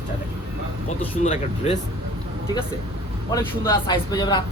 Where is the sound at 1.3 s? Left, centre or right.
Centre.